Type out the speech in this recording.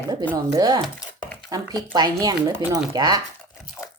เด้อพี่น้องเด้อ น้ำพริกปลาแห้งเด้อพี่น้องจ้า